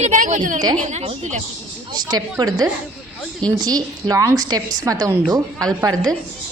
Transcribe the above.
ಇತ್ತೆ ಸ್ಟೆಪ್ ಡ್ದ್ ಇಂಚಿ ಲಾಂಗ್ ಸ್ಟೆಪ್ಸ್ ಮಾತ ಉಂಡು ಅಲ್ಪರ್ದ್.